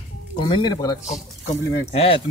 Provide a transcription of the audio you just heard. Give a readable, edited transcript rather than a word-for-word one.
Comment ନାଇଁ ପକଲା, complement. ହେ।